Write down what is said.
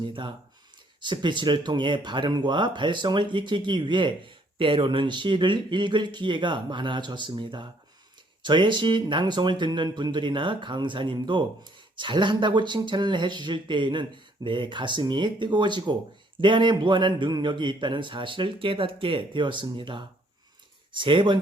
스피치를 통해 발음과 발성을 익히기 위해 때로는 시를 읽을 기회가 많아졌습니다. 저의 시 낭송을 듣는 분들이나 강사님도 잘한다고 칭찬을 해주실 때에는 내 가슴이 뜨거워지고 내 안에 무한한 능력이 있다는 사실을 깨닫게 되었습니다. 세 번째.